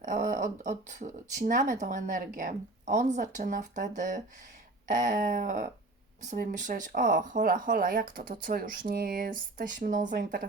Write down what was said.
Odcinamy tą energię, on zaczyna wtedy sobie myśleć, o hola, hola, jak to, to co, już nie jesteś mną zainteresowany.